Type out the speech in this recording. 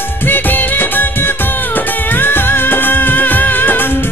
تے جیویں من موہنیا۔